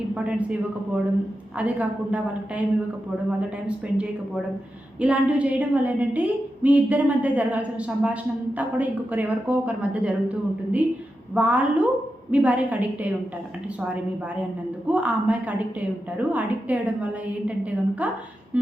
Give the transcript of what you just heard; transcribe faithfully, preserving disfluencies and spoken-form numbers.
Importance ఇవ్వకపోవడం, అదే కాకుండా వాళ్ళకి టైం ఇవ్వకపోవడం, వాళ్ళ టైం స్పెండ్ చేయకపోవడం, ఇలాంటివి చేయడం వల్ల ఏంటంటే మీ ఇద్దరి మధ్య జరగాల్సిన సంభాషణ అంతా కూడా ఇంకొకరు ఎవరికో ఒకరి మధ్య జరుగుతూ ఉంటుంది. వాళ్ళు మీ భార్యకు అడిక్ట్ అయి ఉంటారు. అంటే సారీ, మీ భార్య అన్నందుకు ఆ అమ్మాయికి అడిక్ట్ అయి ఉంటారు. అడిక్ట్ అయ్యడం వల్ల ఏంటంటే కనుక.